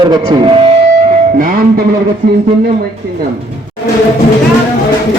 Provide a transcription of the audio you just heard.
கட்சி, நாம் தமிழர் கட்சியின் சின்னம் மைக் சின்னம்.